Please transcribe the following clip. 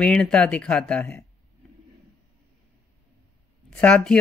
प्रवीणता दिखाता है। साथियों।